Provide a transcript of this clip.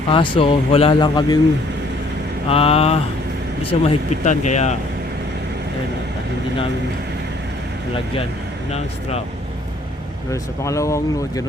Kaso wala lang kaming hindi siya mahigpitan, kaya ayun, at hindi namin lagyan ng strap. Pero sa pangalawang load, ganun.